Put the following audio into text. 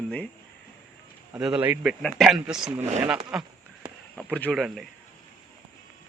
అదేదో లైట్ పెట్టినట్టే అనిపిస్తుంది నాయన. అప్పుడు చూడండి.